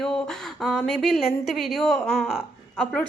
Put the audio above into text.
Maybe length video upload.